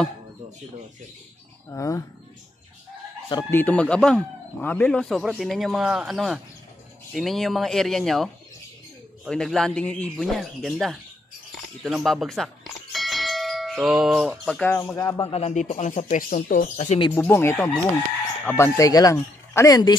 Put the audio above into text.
12, 12. Ah. Sarap dito mag-abang. Mga Abel, oh, sobra. Tingnan niyo mga ano nga. Tingnan niyo yung mga area niya, oh. Pag naglanding yung ibon niya, ang ganda. Dito lang babagsak. So, pagka mag-aabang ka lang, dito ka lang sa pwestong to. Kasi may bubong, ito, bubong. Abantay ka lang. Ano yan, day